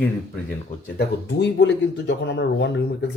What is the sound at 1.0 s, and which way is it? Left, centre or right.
Speech, left.